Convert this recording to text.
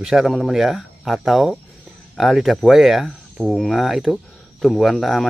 Bisa teman-teman ya, atau lidah buaya ya, bunga itu tumbuhan taman.